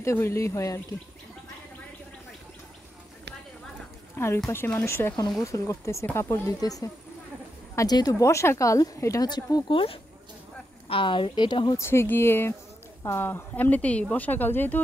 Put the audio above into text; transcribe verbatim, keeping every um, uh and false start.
হইলেই হয় আর কি। আর ওই পাশে মানুষরা এখনো গোসল করতেছে, কাপড় ধুইতেছে। আর যেহেতু বর্ষাকাল, এটা হচ্ছে পুকুর, আর এটা হচ্ছে গিয়ে এমনিতেই বর্ষাকাল যেহেতু।